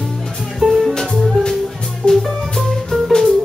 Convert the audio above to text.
(no speech)